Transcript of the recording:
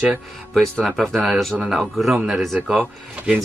Bo jest to naprawdę narażone na ogromne ryzyko, więc